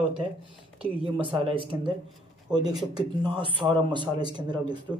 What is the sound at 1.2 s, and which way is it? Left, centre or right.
Speech, centre.